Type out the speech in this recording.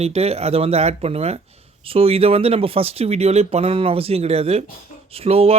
பண்ணிவிட்டு அதை வந்து ஆட் பண்ணுவேன். ஸோ இதை வந்து நம்ம ஃபஸ்ட்டு வீடியோலேயே பண்ணணும்னு அவசியம் கிடையாது. ஸ்லோவாக.